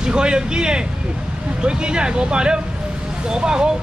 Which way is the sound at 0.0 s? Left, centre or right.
Right.